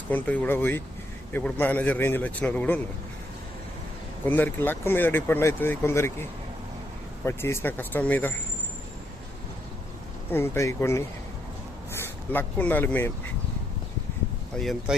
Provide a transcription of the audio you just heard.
చేసుకుంటూ కూడా పోయి ఇప్పుడు మేనేజర్ రేంజ్లో వచ్చిన వాళ్ళు కూడా ఉన్నారు. కొందరికి లక్ మీద డిపెండ్ అవుతుంది, కొందరికి వాడు చేసిన కష్టం మీద ఉంటాయి. కొన్ని లక్ ఉండాలి మెయిన్. అది ఎంత.